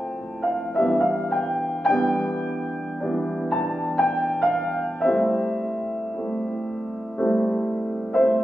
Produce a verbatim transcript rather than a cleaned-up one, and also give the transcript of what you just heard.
(no speech)